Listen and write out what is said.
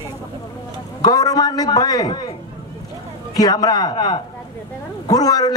गौरवान्वित भए कि हाम्रा गुरुहरूले।